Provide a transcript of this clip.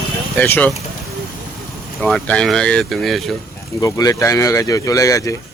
এসো, তোমার টাইম হয়ে গেছে, তুমি এসো। গোকুলের টাইম হয়ে গেছে, ও চলে গেছে।